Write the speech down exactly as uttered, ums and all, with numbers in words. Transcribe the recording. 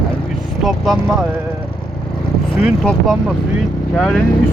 Yani üst toplanma, e, suyun toplanma, suyun şelalenin üst.